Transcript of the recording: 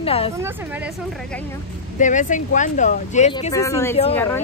Uno se merece un regaño. De vez en cuando. Jess, ¿qué se sintió?